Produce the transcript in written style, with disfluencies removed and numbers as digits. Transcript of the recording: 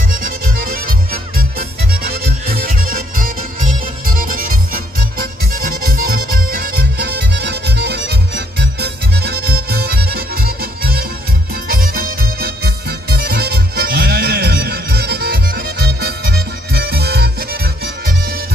Ajde, ajde.